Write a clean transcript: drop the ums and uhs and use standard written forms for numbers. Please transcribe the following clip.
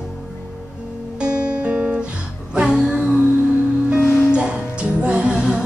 Round after round.